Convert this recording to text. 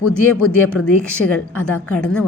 പുതിയ പുതിയ പ്രതീക്ഷകൾ അതാ കടന്നു.